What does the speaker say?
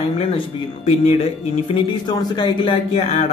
Time line നശിപ്പിക്കുന്നു. പിന്നീട് infinity stones കൈക്കലാക്കിയ Adam